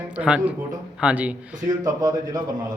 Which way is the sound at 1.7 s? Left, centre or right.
Right.